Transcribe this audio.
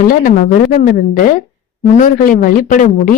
நம்ம விரதம் இருந்து முன்னோர்களை வழிபட முடியும்.